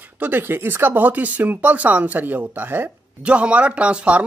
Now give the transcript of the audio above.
तो देखिए इसका बहुत ही सिंपल सा आंसर यह होता है, जो हमारा ट्रांसफार्मर।